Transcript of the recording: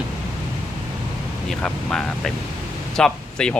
นี่ครับมาเต็ม ชอบ46